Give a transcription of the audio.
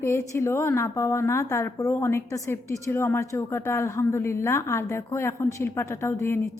পেয়েছিল, না পাওয়া না, তারপরেও অনেকটা সেফটি ছিল আমার চৌকাটা আলহামদুলিল্লাহ। আর দেখো এখন শিলপাটাটাও ধুয়ে নিচ্ছি।